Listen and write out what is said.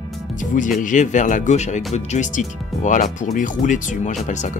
Vous dirigez vers la gauche avec votre joystick. Voilà, pour lui rouler dessus, moi j'appelle ça comme